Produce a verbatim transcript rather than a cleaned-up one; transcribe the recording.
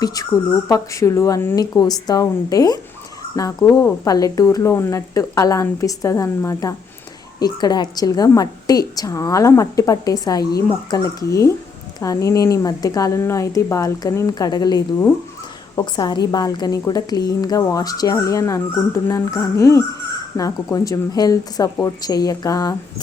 పిచ్చుకలు, పక్షులు అన్నీ కూస్తూ ఉంటే నాకు పల్లెటూరులో ఉన్నట్టు అలా అనిపిస్తుంది అనమాట. ఇక్కడ యాక్చువల్గా మట్టి, చాలా మట్టి పట్టేశాయి మొక్కలకి. కానీ నేను ఈ మధ్యకాలంలో అయితే బాల్కనీని కడగలేదు. ఒకసారి బాల్కనీ కూడా క్లీన్గా వాష్ చేయాలి అని అనుకుంటున్నాను, కానీ నాకు కొంచెం హెల్త్ సపోర్ట్ చెయ్యక.